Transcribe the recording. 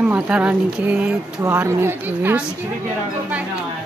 माता रानी के द्वार में प्रवेश।